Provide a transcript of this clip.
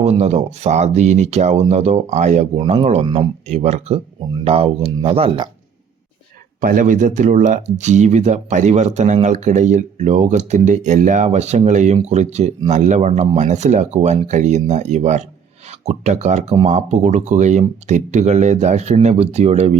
സ്വാധീനിക്കാവുന്നതോ ആയ ഗുണങ്ങളൊന്നും ഇവർക്ക് ഉണ്ടാകുന്നതല്ല. പലവിധത്തിലുള്ള ജീവിത പരിവർത്തനങ്ങൾക്കിടയിൽ ലോകത്തിൻ്റെ എല്ലാ വശങ്ങളെയും കുറിച്ച് നല്ലവണ്ണം മനസ്സിലാക്കുവാൻ കഴിയുന്ന ഇവർ കുറ്റക്കാർക്ക് മാപ്പ് കൊടുക്കുകയും തെറ്റുകളെ ദാക്ഷിണ്യബുദ്ധിയോടെ.